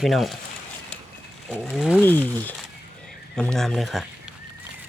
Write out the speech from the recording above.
พี่น้อง โอ้ย งามๆ เลยค่ะ